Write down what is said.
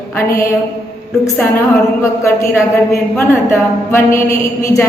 અને રૂકસાના હરુણ બક્કર તિરાગરબેન પણ હતા. બંનેને એકબીજા.